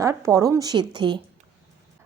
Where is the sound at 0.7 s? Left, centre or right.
Right.